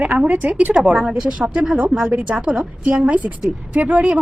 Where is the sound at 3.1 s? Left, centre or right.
Right.